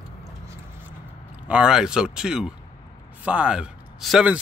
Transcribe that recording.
All right, so 2, 5, 7,